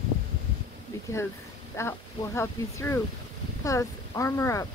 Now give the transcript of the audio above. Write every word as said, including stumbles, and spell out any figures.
because that will help you through. Plus, armor up.